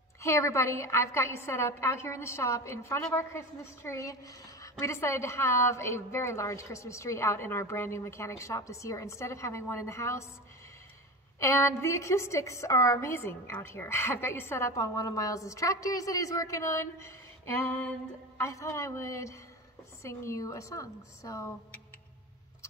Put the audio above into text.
Hey everybody, I've got you set up out here in the shop in front of our Christmas tree. We decided to have a very large Christmas tree out in our brand new mechanic shop this year instead of having one in the house. And the acoustics are amazing out here. I've got you set up on one of Miles's tractors that he's working on, and I thought I would sing you a song. So.